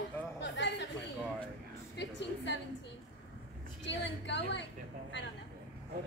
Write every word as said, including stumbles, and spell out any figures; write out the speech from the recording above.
Seventeen. Fifteen, seventeen. Jalen, go like, I don't know.